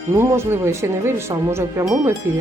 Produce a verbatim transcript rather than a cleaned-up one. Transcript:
Ну, можливо, я ще не вирішила, може, в прямому ефірі.